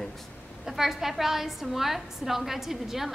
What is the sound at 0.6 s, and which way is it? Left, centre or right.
A woman's voice, centre.